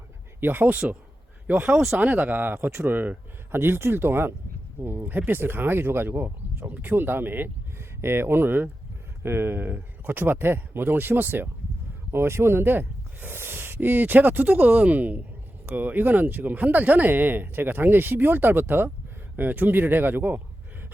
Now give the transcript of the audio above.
이 하우스 안에다가 고추를 한 일주일 동안 햇빛을 강하게 줘가지고 좀 키운 다음에 오늘 고추밭에 모종을 심었어요. 심었는데 이 제가 두둑은 이거는 지금 한 달 전에 제가 작년 12월 달부터 준비를 해가지고.